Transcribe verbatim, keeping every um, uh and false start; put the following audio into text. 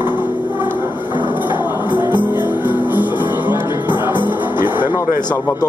Il tenore Salvatore.